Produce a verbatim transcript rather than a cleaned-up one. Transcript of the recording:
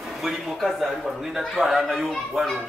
Buli mukazi ali wano ngenda twalangayo omuwala.